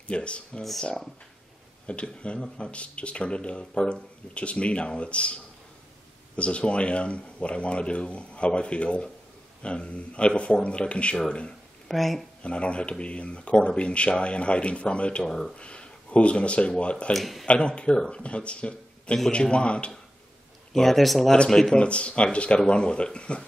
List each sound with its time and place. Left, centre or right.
0.0 s speech: left
0.6 s speech: centre
1.9 s speech: left
11.9 s speech: centre
12.4 s speech: left
15.2 s speech: centre
15.5 s speech: left
17.1 s speech: centre
17.5 s speech: left
20.7 s speech: centre
21.3 s speech: centre